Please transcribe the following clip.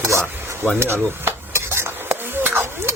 ถั่วเนื้อลูก